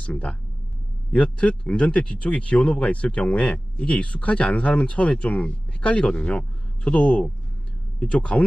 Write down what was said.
있습니다. 이렇듯 운전대 뒤쪽에 기어 노브가 있을 경우에 이게 익숙하지 않은 사람은 처음에 좀 헷갈리거든요. 저도 이쪽 가운데